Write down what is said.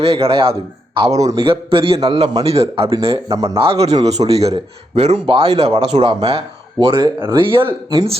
கிடையாது. அவர் ஒரு மிகப்பெரிய நல்ல மனிதர் அப்படின்னு நம்ம நாகார்ஜுன சொல்லியிருக்காரு. வெறும் வாயில் வடை சுடாமல் ஒரு ரியல்.